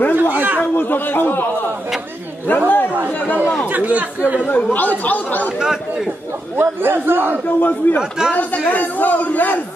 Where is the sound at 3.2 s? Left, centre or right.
Left.